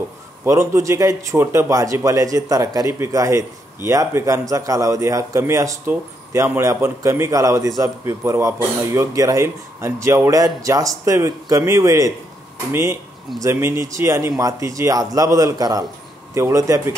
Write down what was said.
परंतु जे काही छोटं भाजीपाल्याचे तरकारी पिकं आहेत या पिकांचा कालावधी हा कमी असतो, त्यामुळे आपण कमी कालावधीचा पेपर वापरणं योग्य राहील. आणि जेवढ्या जास्त कमी वेळेत तुम्ही जमिनीची आणि मातीची अदलाबदल कराल तेवढं त्या पिकाला.